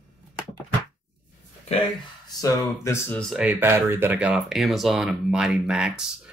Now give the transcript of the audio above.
Okay, so this is a battery that I got off Amazon, a Mighty Max.